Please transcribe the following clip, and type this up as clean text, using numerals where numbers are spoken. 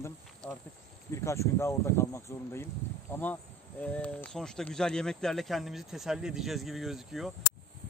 Artık birkaç gün daha orada kalmak zorundayım. Ama sonuçta güzel yemeklerle kendimizi teselli edeceğiz gibi gözüküyor.